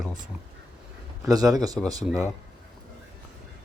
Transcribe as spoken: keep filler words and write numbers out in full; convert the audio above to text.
Olsun. Biləcəri qəsəbəsində.